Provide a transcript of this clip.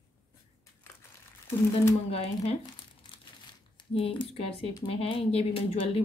कुंदन मंगाए हैं, ये स्क्वायर शेप में है। ये भी मैं ज्वेलरी।